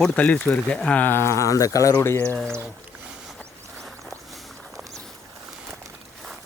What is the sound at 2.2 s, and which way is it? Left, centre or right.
Speech, centre.